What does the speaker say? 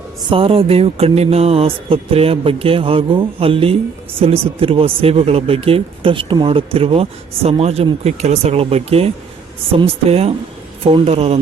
ಸಾರಾದೇವ್ ಕಣ್ಣಿನ ಆಸ್ಪತ್ರೆಯ ಬಗ್ಗೆ ಹಾಗೂ ಅಲ್ಲಿ ಸಲ್ಲಿಸುತ್ತಿರುವ ಸೇವೆಗಳ ಬಗ್ಗೆ, ಟ್ರಸ್ಟ್ ಮಾಡುತ್ತಿರುವ ಸಮಾಜಮುಖಿ ಕೆಲಸಗಳ ಬಗ್ಗೆ ಸಂಸ್ಥೆಯ ಫೌಂಡರ್ ಆದ.